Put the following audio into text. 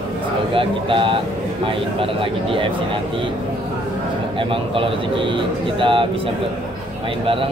Semoga kita main bareng lagi di AFC nanti. Emang kalau rezeki kita bisa main bareng.